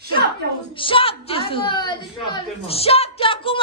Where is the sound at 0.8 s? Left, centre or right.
Centre.